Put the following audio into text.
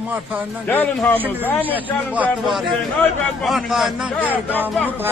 Mart ayından Gəlin hamınız, hamınız gəlin vaxtı var idi. Ay bədbəxt Mart ayından qeyri-qanuni.